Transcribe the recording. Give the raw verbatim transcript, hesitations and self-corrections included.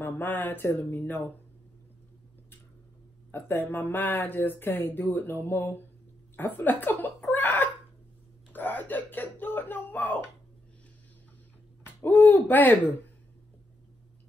My mind telling me no. I think my mind just can't do it no more. I feel like I'm gonna cry. God, I just can't do it no more. Ooh, baby.